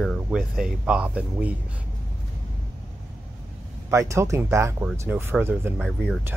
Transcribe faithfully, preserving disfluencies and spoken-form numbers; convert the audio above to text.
With a bob and weave. By tilting backwards no further than my rear toe.